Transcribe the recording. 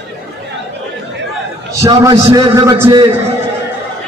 شاباش شیر دے بچے۔